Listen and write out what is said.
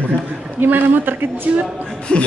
Gimana mau terkejut?